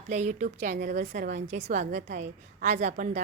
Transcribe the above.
आपल्या यूट्यूब चॅनलवर सर्वांचे स्वागत आहे. आज आपण डाळ.